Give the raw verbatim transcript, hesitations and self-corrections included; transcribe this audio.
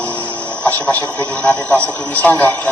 पाचशे पाचशे रुपये घेऊन आले तर असं तुम्ही सांगा.